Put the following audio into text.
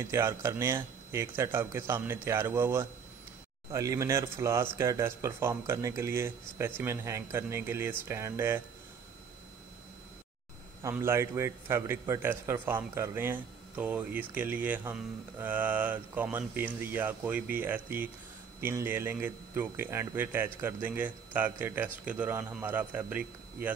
तैयार करने हैं। एक सेट आपके सामने तैयार हुआ हुआ है। एल्यूमिनियम फ्लास्क है टेस्ट परफॉर्म करने के लिए, स्पेसिमेन हैंग करने के लिए स्टैंड है। हम light weight fabric पर टेस्ट परफॉर्म कर रहे हैं, तो इसके लिए हम कॉमन पिन या कोई भी ऐसी पिन ले लेंगे जो कि एंड पे अटैच कर देंगे, ताकि टेस्ट के दौरान हमारा फैब्रिक या।